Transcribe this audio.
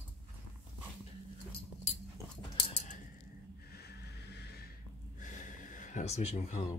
That's the vision card.